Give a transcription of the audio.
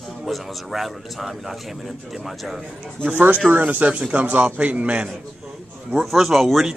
Wasn't rattled at the time. You know, I came in and did my job. Your first career interception comes off Peyton Manning. First of all, where do you